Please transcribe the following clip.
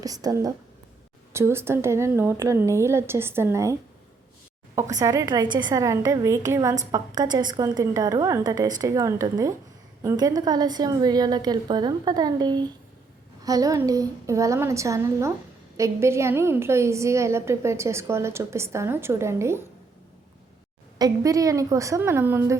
అనిపిస్తుందో చూస్తుంటేనే నోట్లో నీళ్ళు వచ్చేస్తున్నాయి. ఒకసారి ట్రై చేశారంటే వీక్లీ వన్స్ పక్కా చేసుకొని తింటారు, అంత టేస్టీగా ఉంటుంది. ఇంకెందుకు ఆలస్యం, వీడియోలోకి వెళ్ళిపోదాం పదండి. హలో అండి, ఇవాళ మన ఛానల్లో ఎగ్ బిర్యానీ ఇంట్లో ఈజీగా ఎలా ప్రిపేర్ చేసుకోవాలో చూపిస్తాను, చూడండి. ఎగ్ బిర్యానీ కోసం మనం ముందుగా